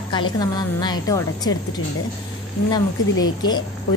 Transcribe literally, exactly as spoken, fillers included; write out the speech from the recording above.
തക്കാളിയൊക്കെ നമ്മൾ നന്നായിട്ട് ഉടച്ചെടുത്തിട്ടുണ്ട്. ഇനി നമുക്കിതിലേക്ക് ഒരു